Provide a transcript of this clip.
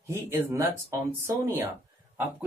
He is nuts on Sonia. आपको।